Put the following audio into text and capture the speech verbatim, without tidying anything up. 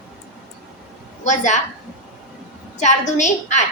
वजा चार दुने आठ.